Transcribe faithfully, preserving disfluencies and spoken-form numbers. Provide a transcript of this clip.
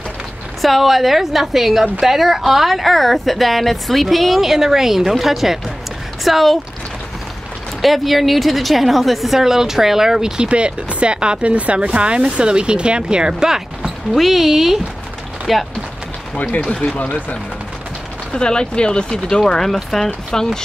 So uh, there's nothing better on earth than sleeping in the rain. Don't touch it. So if you're new to the channel, this is our little trailer. We keep it set up in the summertime so that we can camp here. But we, yep. Why can't you sleep on this end then? Because I like to be able to see the door. I'm a feng